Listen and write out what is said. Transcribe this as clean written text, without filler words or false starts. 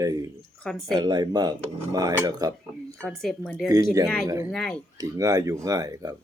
คอนเซ็ปต์ อะไรมากมายแล้วครับ คอนเซ็ปต์เหมือนเดิม กิน กินง่าย อย่าง อยู่ง่าย กินง่ายอยู่ง่ายครับ